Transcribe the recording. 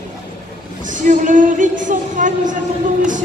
Sur le ring central, nous attendons Monsieur.